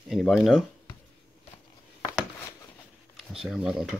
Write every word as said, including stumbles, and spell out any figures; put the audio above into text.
Anybody know? Let's see, I'm not gonna turn.